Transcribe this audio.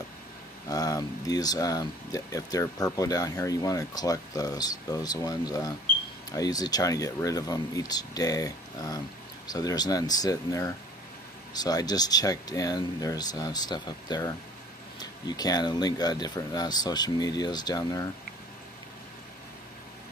These, if they're purple down here, you want to collect those. Those ones. I usually try to get rid of them each day, so there's none sitting there. So I just checked in. There's stuff up there. You can link different social medias down there.